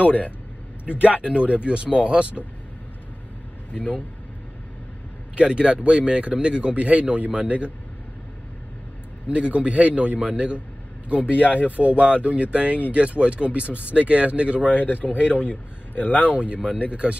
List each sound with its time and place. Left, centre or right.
0.0 s speech: left
0.9 s speech: right
3.7 s speech: left
5.3 s speech: right
9.3 s speech: right
11.2 s speech: left
11.7 s speech: right
14.7 s speech: left
16.3 s speech: right